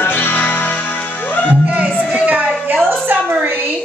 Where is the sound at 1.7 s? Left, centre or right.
Right.